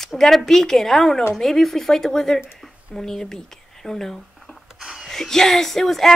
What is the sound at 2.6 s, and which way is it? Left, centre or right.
Whispering, centre.